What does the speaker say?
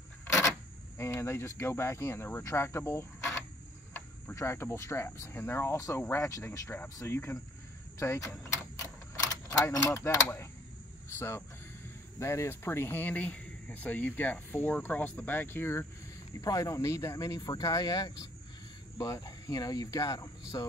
And they just go back in. They're retractable straps, and they're also ratcheting straps, so you can take and tighten them up that way. So that is pretty handy. And so you've got four across the back here. You probably don't need that many for kayaks, but you know, you've got them. So.